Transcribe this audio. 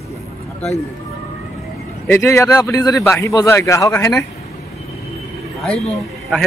আটাইবিলাক। এতিয়া ইয়াতে আপুনি যদি বাঁহী বজায়, গ্ৰাহক আহেনে? আহিব। আহে।